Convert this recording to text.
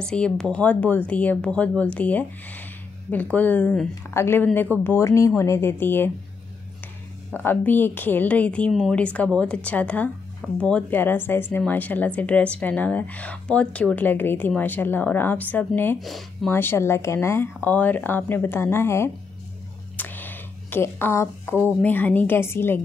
से ये बहुत बोलती है, बहुत बोलती है, बिल्कुल अगले बंदे को बोर नहीं होने देती है। तो अब भी ये खेल रही थी, मूड इसका बहुत अच्छा था। बहुत प्यारा सा इसने माशाल्लाह से ड्रेस पहना हुआ है, बहुत क्यूट लग रही थी माशाल्लाह। और आप सब ने माशाल्लाह कहना है और आपने बताना है कि आपको उम्मे हानी कैसी लगी।